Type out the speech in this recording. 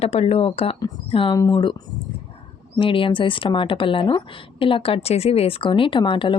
పళ్ళు ఒక 3 medium size టమాటా పళ్ళను ఇలా కట్ చేసి వేసుకొని టమాటాలు.